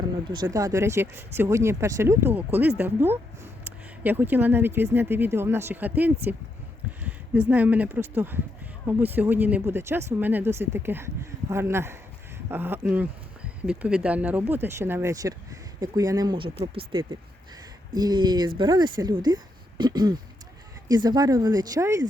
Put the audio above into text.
Дуже, да. До речі, сьогодні 1 лютого, колись давно я хотіла навіть відзняти відео в нашій хатинці. Не знаю, у мене просто, мабуть, сьогодні не буде часу. У мене досить таке гарна відповідальна робота ще на вечір, яку я не можу пропустити. І збиралися люди і заварювали чай.